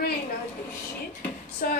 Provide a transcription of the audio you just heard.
Really know this shit. So.